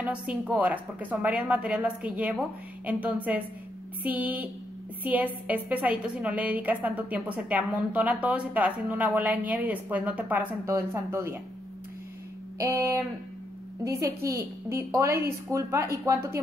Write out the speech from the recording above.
Menos 5 horas, porque son varias materias las que llevo, entonces sí es pesadito si no le dedicas tanto tiempo, se te amontona todo, se te va haciendo una bola de nieve y después no te paras en todo el santo día. Dice aquí, hola y disculpa, ¿y cuánto tiempo?